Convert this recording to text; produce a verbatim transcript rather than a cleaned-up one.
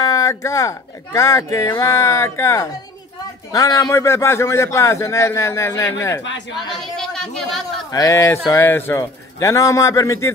Vaca, ca que vaca. No, no, muy despacio, muy despacio. Nel, nel, nel, nel, nel. Eso, eso. Ya no vamos a permitir.